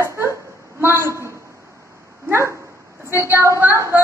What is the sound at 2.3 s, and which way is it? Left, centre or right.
A woman's voice, right.